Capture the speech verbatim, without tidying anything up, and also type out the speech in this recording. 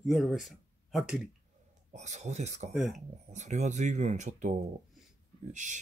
言われました。はっきり。あ、そうですか。ええ。それは随分ちょっと。